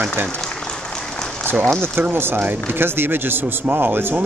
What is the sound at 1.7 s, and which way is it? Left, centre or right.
Speech, right.